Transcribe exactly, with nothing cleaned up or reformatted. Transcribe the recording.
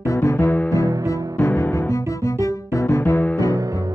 (no speech)